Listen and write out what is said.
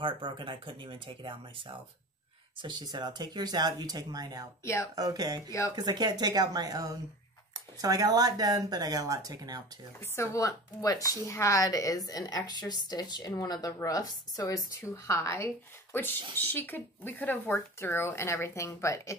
Heartbroken, I couldn't even take it out myself. So she said, I'll take yours out, you take mine out. Yep. Okay. Yep. Because I can't take out my own. So I got a lot done, but I got a lot taken out too. So what she had is an extra stitch in one of the roofs, so it was too high, which we could have worked through and everything, but it